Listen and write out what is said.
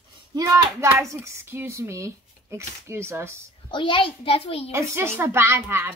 You know what, guys? Excuse me. Excuse us. Oh yeah, that's what you were saying. It's just a bad habit.